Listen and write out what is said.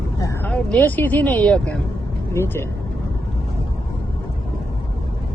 હા, દેશી થી ને એક એમ નીચે.